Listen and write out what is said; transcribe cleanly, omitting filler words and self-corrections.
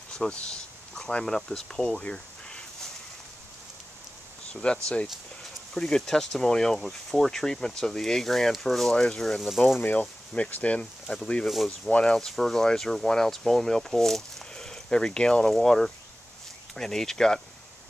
So it's climbing up this pole here. So that's a pretty good testimonial with 4 treatments of the Agran fertilizer and the bone meal mixed in. I believe it was 1 ounce fertilizer, 1 ounce bone meal pole every gallon of water, and each got